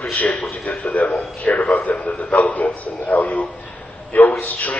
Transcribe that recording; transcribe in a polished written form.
Appreciate what you did for them and cared about them, their developments, and how you always treated.